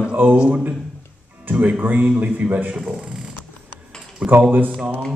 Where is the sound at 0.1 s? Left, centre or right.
Right.